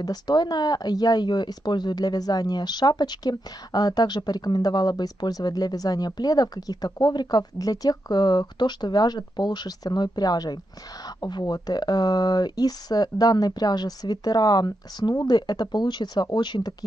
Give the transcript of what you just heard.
Достойная. Я ее использую для вязания шапочки. Также порекомендовала бы использовать для вязания пледов, каких-то ковриков, для тех, кто что вяжет полушерстяной пряжей. Вот. Из данной пряжи свитера, снуды, это получится очень такие